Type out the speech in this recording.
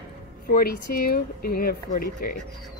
42, you can have 43.